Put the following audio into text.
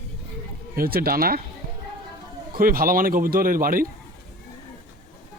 এ হচ্ছে ডানা, খুবই ভালো মানে কবুতর এর বাড়ির।